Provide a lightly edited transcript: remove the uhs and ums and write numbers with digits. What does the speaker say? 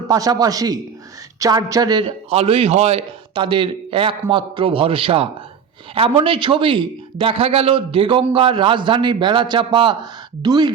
পাশাপাশি চার্জারের আলোই হয় তাদের একমাত্র ভরসা। এমনই ছবি দেখা গেল দেগঙ্গার রাজধানী বেড়াচাপা 2।